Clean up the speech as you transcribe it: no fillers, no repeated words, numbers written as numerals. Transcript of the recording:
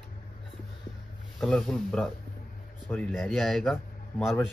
Colourful लहरिया आएगा, marble.